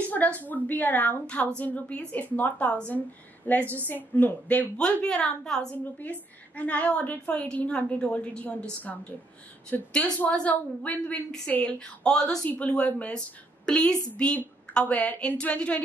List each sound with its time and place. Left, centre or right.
0.4 s a woman's voice: left